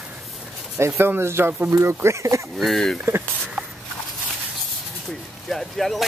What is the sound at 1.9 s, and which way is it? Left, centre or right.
Speech, right.